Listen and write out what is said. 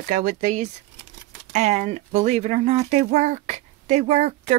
Go with these, and believe it or not, they work. They work. They're